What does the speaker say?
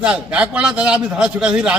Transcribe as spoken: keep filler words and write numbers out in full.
गायकवाडला त्याचा आम्ही धडा शिकायसाठी.